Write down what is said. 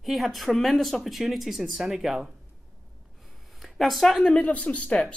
He had tremendous opportunities in Senegal. Now, sat in the middle of some steps